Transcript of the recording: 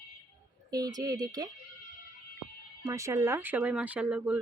এই যে এদিকে মাশাল্লাহ, সবাই মাশাল্লাহ বল।